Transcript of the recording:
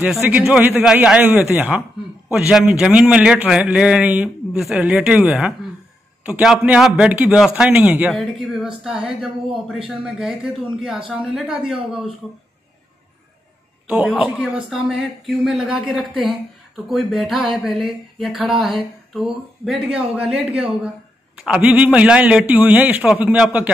जैसे कि जो हितग्राही आए हुए थे यहाँ, वो जमीन में लेटे हुए हैं, तो क्या अपने यहाँ बेड की व्यवस्था ही नहीं है क्या? बेड की व्यवस्था है, जब वो ऑपरेशन में गए थे तो उनकी आशाओं ने लेटा दिया होगा उसको। तो बेहोशी की अवस्था में क्यू में लगा के रखते हैं, तो कोई बैठा है पहले या खड़ा है तो बैठ गया होगा, लेट गया होगा। अभी भी महिलाएं लेटी हुई हैं, इस टॉपिक में आपका क्या?